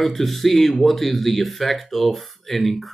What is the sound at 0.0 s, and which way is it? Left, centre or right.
Speech, centre.